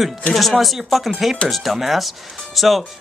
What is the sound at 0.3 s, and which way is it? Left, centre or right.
Speech, centre.